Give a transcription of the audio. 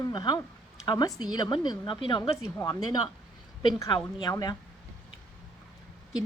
แล้วเราเอามาสีแล้วมานึ่งเนาะพี่น้องก็สิหอมเด้เนาะเป็นข้าวเหนียวแหม